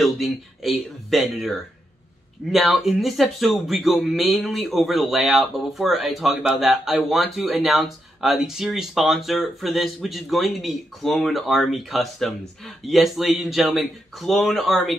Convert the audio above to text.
Building a Venator. Now, in this episode, we go mainly over the layout, but before I talk about that, I want to announce the series sponsor for this, which is going to be Clone Army Customs. Yes, ladies and gentlemen, Clone Army